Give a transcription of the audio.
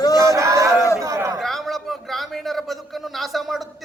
ಗ್ರಾಮೀಣರ ಬದುಕನ್ನು ನಾಶ ಮಾಡುತ್ತಿರುವ.